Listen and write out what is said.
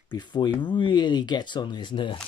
before he really gets on his nerves.